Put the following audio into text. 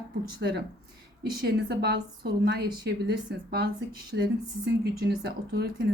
Burçları. İş yerinizde bazı sorunlar yaşayabilirsiniz. Bazı kişilerin sizin gücünüze, otoritenize